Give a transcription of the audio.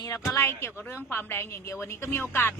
นี้เราก็ไล่เกี่ยวกับเรื่องความแรงอย่างเดียววันนี้ก็มีโอกาส